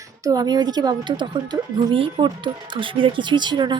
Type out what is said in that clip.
তো আমি ওইদিকে বাবু তো তখন তো ঘুমিয়েই পড়তো, অসুবিধা কিছুই ছিল না।